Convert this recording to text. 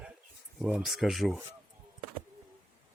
Вам скажу.